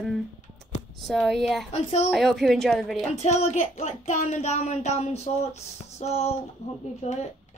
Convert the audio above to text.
So yeah, I hope you enjoy the video. Until I get like diamond armor and diamond swords. So hope you enjoy it.